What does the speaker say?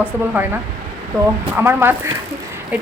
Possible হয় না। তো আমার মাছ।